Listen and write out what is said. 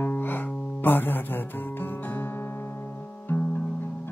Ba-da-da-da-da.